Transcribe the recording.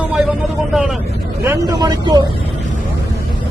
വന്നതുകൊണ്ടാണ് 2 മണിക്കൂർ.